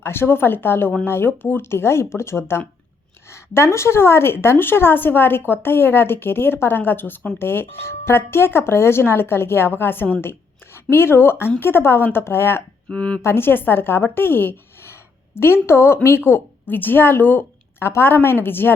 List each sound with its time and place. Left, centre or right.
0.0 s speech: left
12.9 s speech: centre
13.2 s speech: left